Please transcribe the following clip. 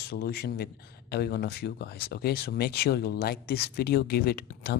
Solution with every one of you guys. Okay, so make sure you like this video, give it a thumbs.